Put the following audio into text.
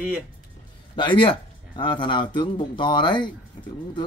Đợi bia. À, thằng nào tướng bụng to đấy, tướng.